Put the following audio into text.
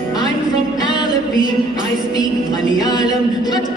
I'm from Alleppey, I speak Malayalam, but